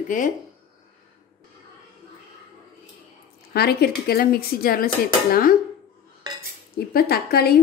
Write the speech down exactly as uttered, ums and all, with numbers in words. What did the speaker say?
அரைக்கிறதுக்கெல்லாம் mixie ஜாரில் சேர்த்துக்கலாம். இப்போ தக்காளியும்.